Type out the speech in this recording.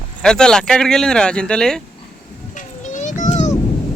అయితే లక్క ఎక్కడికి వెళ్ళిందిరా చింతలి?